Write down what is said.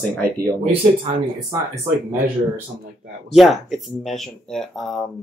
Ideal. When you say timing, it's not. It's like measure or something like that. Yeah, it's measure.